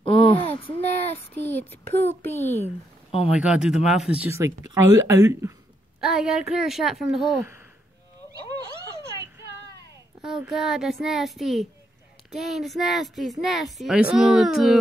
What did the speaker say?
Oh. Yeah, it's nasty. It's pooping. Oh my god, dude, the mouth is just like... I got a clear shot from the hole. Oh my god. Oh god, that's nasty. Dang, that's nasty. It's nasty. I smell it too.